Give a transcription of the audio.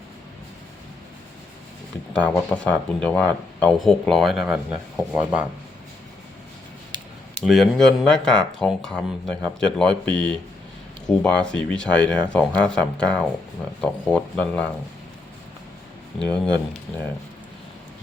ปิดตาวัดปราสาทบุญยวาสเอา600แล้วกันนะ600 บาท เหรียญเงินหน้ากากทองคำนะครับ700 ปี ครูบาศรีวิชัยนะฮะ2539นะต่อโค้ดด้านล่าง เนื้อเงินนะฮะ